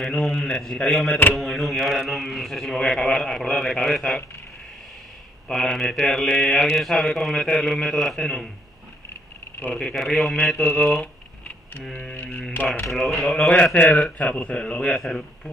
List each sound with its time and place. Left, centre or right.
0.0 s speech: centre
5.5 s mantra: centre
9.8 s speech: centre
10.4 s mantra: centre
11.0 s a sound: centre
12.3 s mantra: centre
12.8 s speech: centre
14.1 s mantra: left